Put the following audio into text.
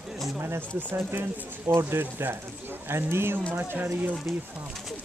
Eumenes II ordered that a new material be found.